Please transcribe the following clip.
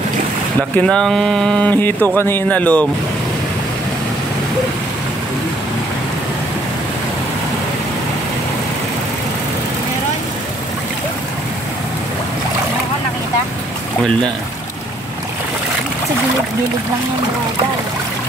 Laki ng hito kanina, Lom. Meron? Meron ka nakita? Wala. Sa gilid-gilid lang yan, Rogal.